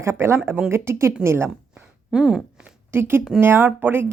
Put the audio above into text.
পেলাম এবং টিকিট নিলাম। টিকিট নেওয়ার পরে।